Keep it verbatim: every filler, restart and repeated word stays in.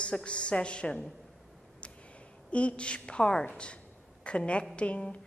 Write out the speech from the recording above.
Succession, each part connecting.